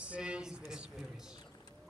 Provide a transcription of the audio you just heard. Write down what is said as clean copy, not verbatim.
Says the Spirit.